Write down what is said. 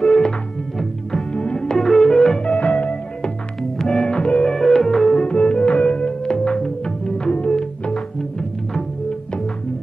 (no speech)